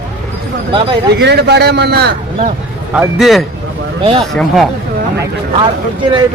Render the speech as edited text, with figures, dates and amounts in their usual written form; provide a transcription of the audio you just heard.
Cigarette పడేమన్నా. అదే సింహం.